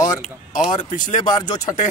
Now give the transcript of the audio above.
और पिछले बार जो छठे।